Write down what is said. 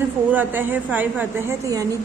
4 आता है, 5 आता है, तो यानी।